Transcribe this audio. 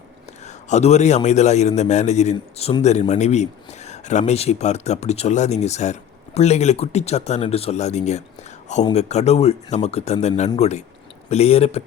அதுவரை அமைதலாக இருந்த மேனேஜரின் சுந்தரின் மனைவி ரமேஷை பார்த்து, அப்படி சொல்லாதீங்க சார், பிள்ளைகளை குட்டிச்சாத்தான் என்று சொல்லாதீங்க. அவங்க கடவுள் நமக்கு தந்த நன்கொடை, விலையேற பெற்ற.